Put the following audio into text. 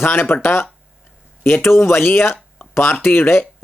പ്രധാനപ്പെട്ട ഏറ്റവും വലിയ പാർട്ടിയുടെ